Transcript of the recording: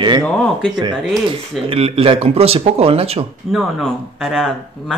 No, ¿qué te parece? ¿La compró hace poco, don Nacho? No, no, hará más.